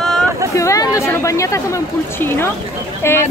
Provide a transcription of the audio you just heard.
Sta piovendo, sono bagnata come un pulcino. E